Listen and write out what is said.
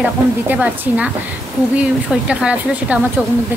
এরকম দিতে পারছি না, খুবই শরীরটা খারাপ ছিল, সেটা আমার চোখ মুখ।